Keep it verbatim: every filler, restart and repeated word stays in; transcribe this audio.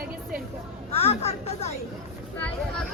हा, करतो जाई.